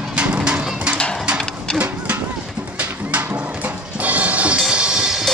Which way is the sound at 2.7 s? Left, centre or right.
Right.